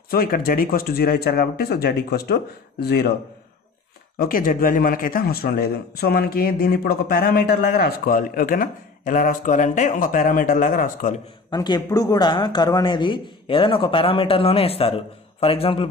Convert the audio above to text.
So ఇక్కడ Z equals to 0 ఇచ్చారు కాబట్టి so z equals to 0. Okay, z value మనకైతే అవసరం లేదు. సో మనకి దీన్ని ఇప్పుడు ఒక పారామీటర్ లాగా రాసుకోవాలి. ఓకేనా, ఎలా రాసుకోవాలంటే ఒక పారామీటర్ లాగా రాసుకోవాలి. మనకి ఎప్పుడు కూడా కర్వ్ అనేది ఏదైనా ఒక పారామీటర్లోనే ఇస్తారు. For example